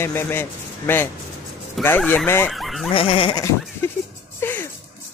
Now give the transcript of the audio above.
Guys ये मैं।